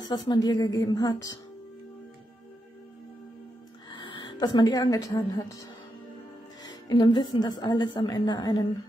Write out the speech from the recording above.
Was man dir gegeben hat, was man dir angetan hat, in dem Wissen, dass alles am Ende einen